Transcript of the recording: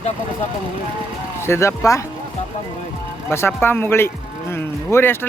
ಸಿದ್ದಪ್ಪ ಬಸಪ್ಪ ಮುಗುಳಿ. ಊರು ಎಷ್ಟು?